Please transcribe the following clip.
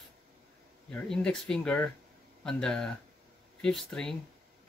Your index finger on the fifth string.